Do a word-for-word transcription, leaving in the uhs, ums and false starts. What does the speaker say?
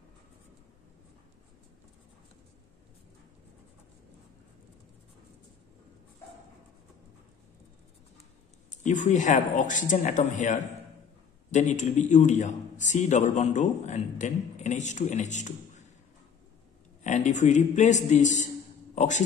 If we have oxygen atom here, then it will be urea, C double bond O and then N H two, N H two. And if we replace this oxygen